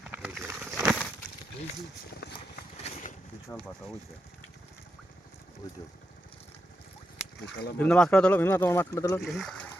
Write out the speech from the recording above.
বিশাল পাতা, ওই দেখ, ওই দেখ। ভীমদা মাছ কাটা তোলো, ভীমদা তোমার মাছ কাটা তোলো দেখি।